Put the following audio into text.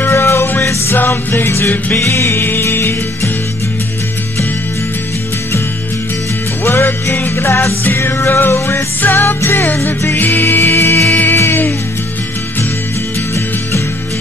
Hero is something to be. Working class hero is something to be.